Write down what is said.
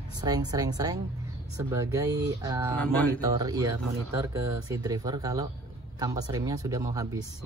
Sreng sreng sreng sebagai monitor, iya, monitor ke si driver kalau kampas remnya sudah mau habis.